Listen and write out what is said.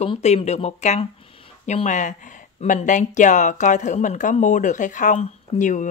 Cũng tìm được một căn, nhưng mà mình đang chờ coi thử mình có mua được hay không. Nhiều.